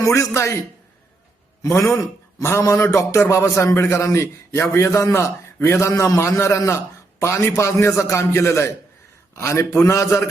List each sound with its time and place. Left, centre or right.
0.0 s a man's voice: left
1.6 s a man's voice: left